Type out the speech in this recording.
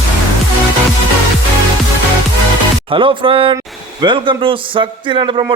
Hello friend, welcome to Sakthi Land.